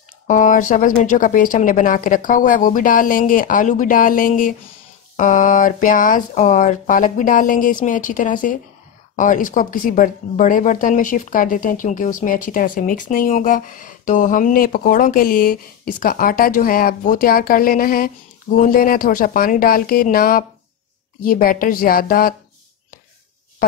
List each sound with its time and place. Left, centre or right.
0.3 s speech: left